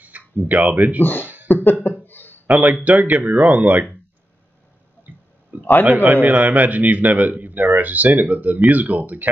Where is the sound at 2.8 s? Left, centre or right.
Right.